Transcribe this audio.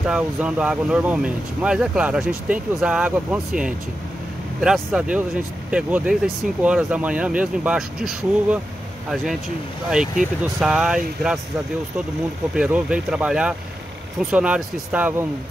Está usando a água normalmente. Mas é claro, a gente tem que usar a água consciente. Graças a Deus a gente pegou desde as 5 horas da manhã, mesmo embaixo de chuva, a equipe do SAAE, graças a Deus todo mundo cooperou, veio trabalhar. Funcionários que estavam